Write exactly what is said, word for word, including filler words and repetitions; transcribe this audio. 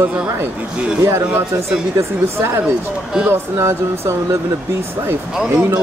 Wasn't right. He had a hard time because he was savage. He lost the knowledge of himself and living a beast life. And you know.